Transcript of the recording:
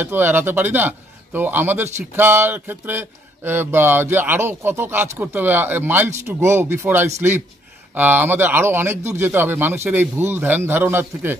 তো এড়াতে পারি না। তো আমাদের শিক্ষার ক্ষেত্রে বা যে আরও কত কাজ করতে হবে, miles to go before I sleep, আমাদের আরও অনেক দূর যেতে হবে মানুষের এই ভুল ধ্যান ধারণার থেকে।